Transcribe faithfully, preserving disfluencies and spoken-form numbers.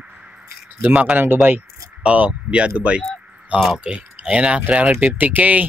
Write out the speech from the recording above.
Dumaan ka ng Dubai. Oo, via Dubai. Ah, okay. Ayan na, three hundred fifty K.